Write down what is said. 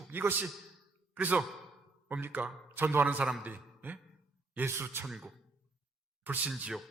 이것이 그래서 뭡니까? 전도하는 사람들이, 예? 예수 천국, 불신지옥.